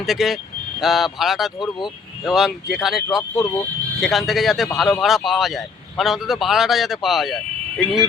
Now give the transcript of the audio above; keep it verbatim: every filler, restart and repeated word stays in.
থেকে ভাড়াটা ধরবো এবং যেখানে ড্রপ করব সেখান থেকে যাতে ভালো ভাড়া পাওয়া যায়, মানে অন্তত ভাড়াটা যাতে পাওয়া যায়। এই নিউ।